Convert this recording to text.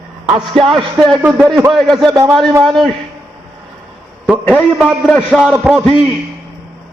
আজকে আসতে একটু দেরি হয়ে গেছে, বেমারি মানুষ। তো এই মাদ্রাসার প্রতি।